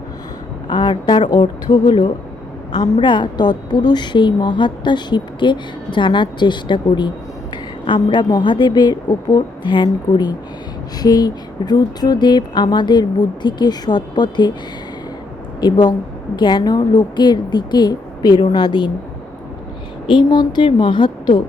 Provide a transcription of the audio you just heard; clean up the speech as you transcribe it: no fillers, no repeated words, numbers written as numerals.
আর তার অর্থ হলো, আমরা তৎপুরুষ সেই মহাত্মা শিবকে জানার চেষ্টা করি, আমরা মহাদেবের ওপর ধ্যান করি। সেই রুদ্রদেব আমাদের বুদ্ধিকে সৎপথে এবং জ্ঞানলোকের দিকে প্রেরণা দিন। এই মন্ত্রের মাহাত্ম্য।